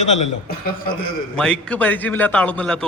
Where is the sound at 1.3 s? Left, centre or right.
Centre.